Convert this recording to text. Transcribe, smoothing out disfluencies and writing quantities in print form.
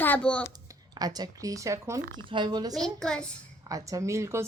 খাবো। আচ্ছা, ক্রিস এখন কি খাবে বলেছে? মিল্কোস। আচ্ছা, মিল্কোস।